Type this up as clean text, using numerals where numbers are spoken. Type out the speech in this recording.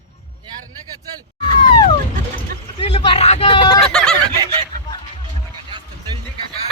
यार नका, चल.